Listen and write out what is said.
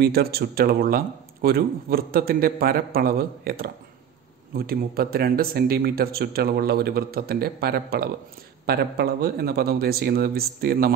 Metre ചുറ്റളവുള്ള ഒരു വൃത്തത്തിന്റെ പരപ്പളവ് എത്ര? 132 സെൻറ്റിമീറ്റർ ചുറ്റളവുള്ള ഒരു വൃത്തത്തിന്റെ പരപ്പളവ്. പരപ്പളവ് എന്ന പദം ഉദ്ദേശിക്കുന്നത് വിസ്തീർണമാണ്.